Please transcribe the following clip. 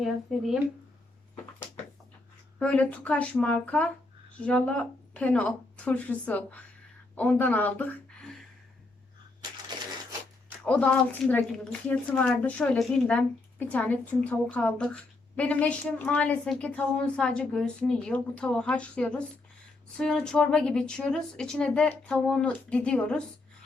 Vereyim. Böyle Tukaş marka jalapeno turşusu. Ondan aldık. O da 6 lira gibi bir fiyatı vardı. Şöyle BİM'den bir tane tüm tavuk aldık. Benim eşim maalesef ki tavuğun sadece göğsünü yiyor. Bu tavuğu haşlıyoruz. Suyunu çorba gibi içiyoruz. İçine de tavuğunu didiyoruz.